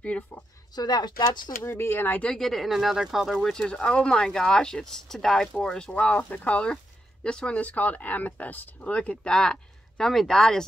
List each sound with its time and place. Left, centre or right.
0.7 s speech: left
1.6 s speech: left
2.3 s speech: centre
3.4 s speech: centre